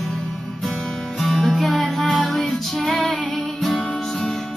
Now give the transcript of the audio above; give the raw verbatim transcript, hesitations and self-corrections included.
Look at how we've changed.